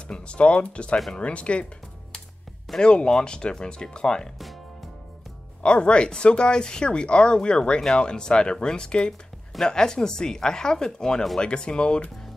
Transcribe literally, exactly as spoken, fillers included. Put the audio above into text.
It's been installed, just type in RuneScape, and it will launch the RuneScape client. Alright, so guys, here we are. We are right now inside of RuneScape. Now, as you can see, I have it on a legacy mode.